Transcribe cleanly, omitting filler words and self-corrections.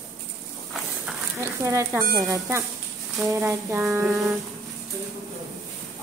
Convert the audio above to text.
はい、セイラちゃん、セイラちゃん、セイラちゃん。